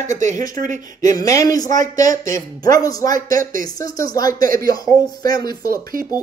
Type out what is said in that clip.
At their history, their mammies like that, their brothers like that, their sisters like that. It'd be a whole family full of people.